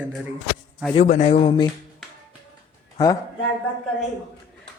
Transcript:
અંદરથી. આજુ બનાવ્યું મમ્મી? હા. દાળ ભાત કરાવી.